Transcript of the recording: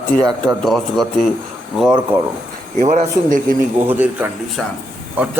রাত্রির 1টা 10 গতে গড় করো। এবার আসুন দেখে নিই গ্রহদের কন্ডিশান। অর্থাৎ।